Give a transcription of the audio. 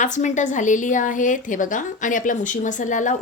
5 मिनटं झालेली आहेत हे बघा, आणि आपल्या मुशी मसाल्याला.